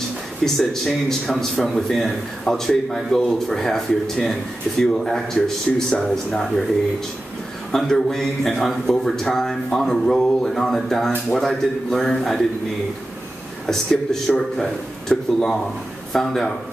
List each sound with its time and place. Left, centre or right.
0.5 s a man's voice: centre
7.7 s a man's voice: centre
13.7 s a man's voice: centre